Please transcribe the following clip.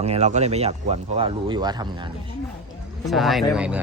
ไงเราก็เลยไม่อยากกวนเพราะว่ารู้อยู่ว่าทำงาน ใช่เหนื่อยเหนื่อย